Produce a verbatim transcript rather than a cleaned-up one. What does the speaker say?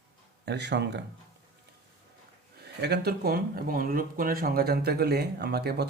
এর সংজ্ঞা। একান্তর কোণ এবং অনুরূপ কোণের সংজ্ঞা জানতে গেলে আমাকে।